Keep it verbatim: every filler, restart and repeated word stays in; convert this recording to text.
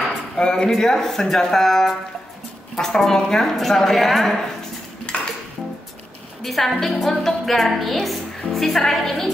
Uh, ini dia senjata astronotnya, Ini dia. Di samping untuk garnish, si serai ini.